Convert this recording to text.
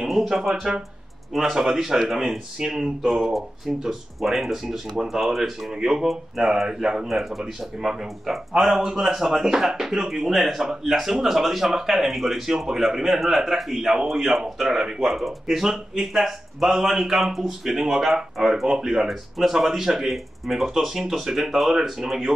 Mucha facha. Una zapatilla de también 100, 140, 150 dólares, si no me equivoco. Nada, es una de las zapatillas que más me gusta. Ahora voy con la zapatilla, creo que una de las la segunda zapatilla más cara de mi colección, porque la primera no la traje y la voy a mostrar a mi cuarto, que son estas Bad Bunny Campus que tengo acá. A ver, ¿cómo explicarles? Una zapatilla que me costó 170 dólares, si no me equivoco.